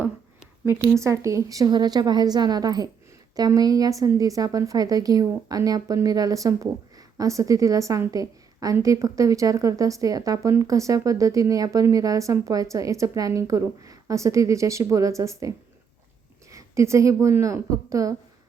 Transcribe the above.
मीटिंगसाठी शहराच्या बाहेर जाणार आहे, त्यामुळे या संधीचा आपण फायदा घेऊ आणि आपण मीराला संपवू, असं ती तिला सांगते. आणि ती फक्त विचार करत असते, आता आपण कशा पद्धतीने आपण मीराला संपवायचं याचं प्लॅनिंग करू, असं ती तिच्याशी बोलत असते. तिचं हे बोलणं फक्त.